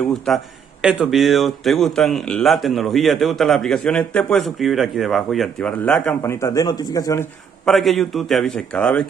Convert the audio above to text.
Gusta estos videos, te gustan la tecnología, te gustan las aplicaciones, te puedes suscribir aquí debajo y activar la campanita de notificaciones para que YouTube te avise cada vez.